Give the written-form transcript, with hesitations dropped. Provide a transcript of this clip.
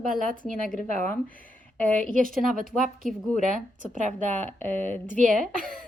Lat nie nagrywałam. Jeszcze nawet łapki w górę, co prawda dwie.